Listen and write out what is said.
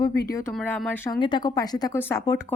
Video. তোমরা আমার সঙ্গে থাকো, পাশে থাকো, সাপোর্ট।